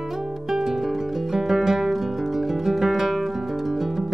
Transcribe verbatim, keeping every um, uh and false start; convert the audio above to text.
(no speech)